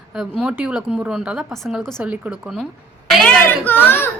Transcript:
மோட்டிவில் கும்பிட்றோன்றதை பசங்களுக்கு சொல்லிக் கொடுக்கணும். அனைவருக்கும்.